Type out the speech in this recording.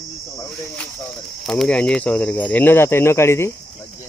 పమిడి అంజయ్య చౌదరి గారు. ఎన్నో దాత, ఎన్నో కాడిది?